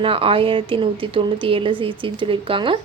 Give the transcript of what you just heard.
1197 சிசின்னு சொல்லியிருக்காங்க.